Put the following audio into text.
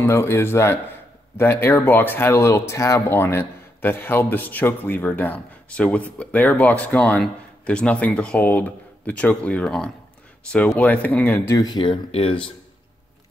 Though is that that airbox had a little tab on it that held this choke lever down. So with the airbox gone, there's nothing to hold the choke lever on. So what I think I'm going to do here is